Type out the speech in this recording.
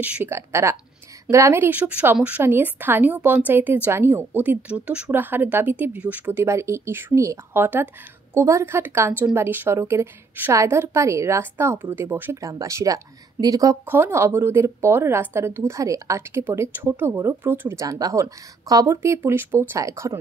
শিকার তারা। গ্রামের এসব সমস্যা নিয়ে স্থানীয় পঞ্চায়েতে জানিয়েও অতি দ্রুত সুরাহার দাবিতে বৃহস্পতিবার এই ইস্যু নিয়ে হঠাৎ কুমারঘাট কাঞ্চনবাড়ি সড়কের সায়দার পারে রাস্তা অবরোধে বসে গ্রামবাসীরা। দীর্ঘক্ষণ অবরোধের পর রাস্তার দুধারে আটকে পড়ে ছোট বড় প্রচুর যানবাহন। খবর পেয়ে পুলিশ পৌঁছায় ঘটনা।